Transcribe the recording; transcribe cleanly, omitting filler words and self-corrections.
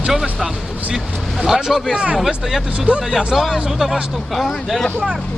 Чого ви стали тут всі? А чого ви стали? Ви стаєте сюди, де я стою. Сюди вас штовхають. Де я?